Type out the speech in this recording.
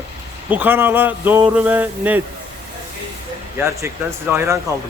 Bu kanala doğru ve net. Gerçekten size hayran kaldım.